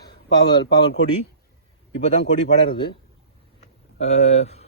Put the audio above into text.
பாவல் கொடி இப்போ தான் கொடி படருது.